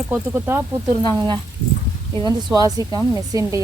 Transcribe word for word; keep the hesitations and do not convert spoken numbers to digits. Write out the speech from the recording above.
கொத்து கொத்தாக பூத்துருந்தாங்கங்க. இது வந்து சுவாசிக்கம் மிஸ் இண்டியா.